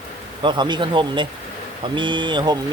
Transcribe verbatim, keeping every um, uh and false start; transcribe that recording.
เพราะเขามีคันห่มเด้เขามีห่ม.